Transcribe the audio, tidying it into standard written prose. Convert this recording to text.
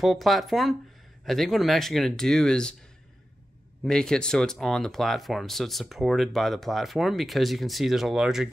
Platform. I think what I'm actually going to do is make it so it's on the platform, so it's supported by the platform, because you can see there's a larger